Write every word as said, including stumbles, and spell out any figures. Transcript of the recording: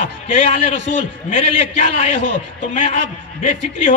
कि आले रसूल मेरे लिए क्या लाए हो, तो मैं अब बेफिक्री हो।